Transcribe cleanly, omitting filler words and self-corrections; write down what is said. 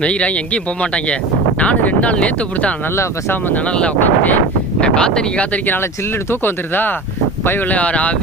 மேய்கிறாங்க, எங்கேயும் போக மாட்டாங்க. நானும் 2 நாள் நேற்று இப்படி தான் நல்லா பேசாமல் நிழலில் உட்காந்துட்டு இந்த காத்தடிக்க காத்தடிக்க நல்லா சில்லுன்னு தூக்கம் வந்துடுதா. பைவில.